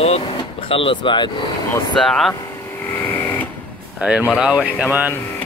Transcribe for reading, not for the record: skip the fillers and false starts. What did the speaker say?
بخلص بعد نص ساعة. هاي المراوح كمان.